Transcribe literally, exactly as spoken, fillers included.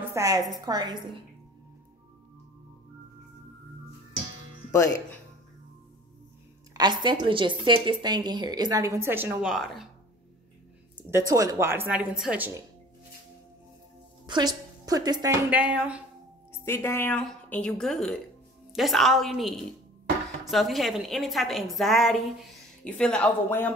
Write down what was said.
The size is crazy. But I simply just set this thing in here. It's not even touching the water. The toilet water. It's not even touching it. Push, put this thing down, sit down, and you good. That's all you need. So if you're having any type of anxiety, you feeling overwhelmed,